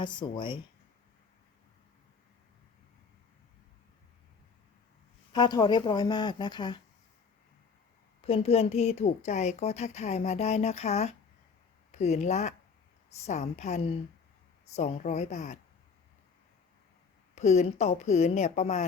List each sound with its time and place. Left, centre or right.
0.0 s speech: centre
5.3 s speech: centre
8.2 s speech: left
17.3 s speech: left